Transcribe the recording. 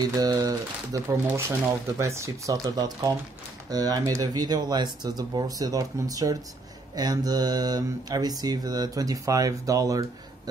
The promotion of the bestcheapsoccer.com. I made a video last the Borussia Dortmund shirt, and I received a $25.